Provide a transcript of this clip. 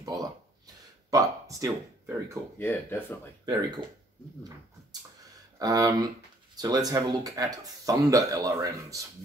Bother. But still, very cool. Yeah, definitely. Very cool. So let's have a look at Thunder LRMs.